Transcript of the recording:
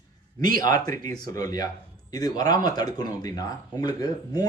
நீ ஆர்த்ரைட்டிஸ் சொல்கிறோம் இல்லையா, இது வராமல் தடுக்கணும் அப்படின்னா உங்களுக்கு 3